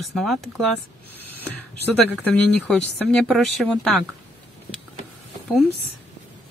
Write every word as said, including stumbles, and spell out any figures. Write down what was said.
Красноватый глаз. Что-то как-то мне не хочется. Мне проще вот так. Пумс.